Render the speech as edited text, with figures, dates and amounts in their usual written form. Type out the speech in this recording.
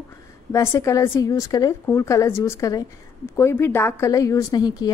वैसे कलर्स ही यूज़ करें, cool colours use करें, कोई भी dark colour use नहीं किया।